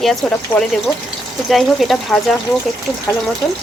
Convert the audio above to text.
আছে, ওটা পরে দেবো। তো যাই হোক, এটা ভাজা হোক একটু ভালো মতন।